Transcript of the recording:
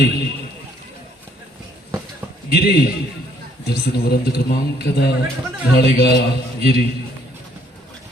ಗಿರಿ, Jersey number 1 ಕ್ರಮಾಂಕದ ದಾಳಿಗಾರ ಗಿರಿ.